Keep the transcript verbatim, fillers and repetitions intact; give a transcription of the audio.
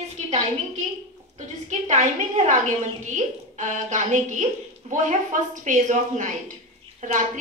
इसकी टाइमिंग की, तो जिसकी टाइमिंग है राग हेमंत की गाने की, वो है first phase of night, रात्रि।